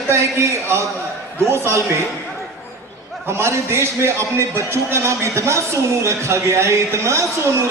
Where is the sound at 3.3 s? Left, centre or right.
Right.